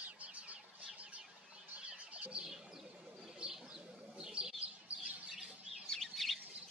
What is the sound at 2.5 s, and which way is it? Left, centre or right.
Bird, centre.